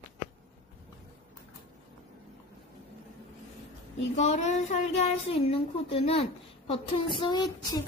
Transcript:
이거를 설계할 수 있는 코드는 버튼 스위치.